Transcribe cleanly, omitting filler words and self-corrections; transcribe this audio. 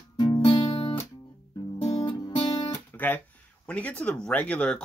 Okay? When you get to the regular